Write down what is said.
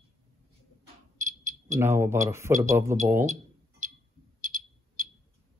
We're now about a foot above the bowl.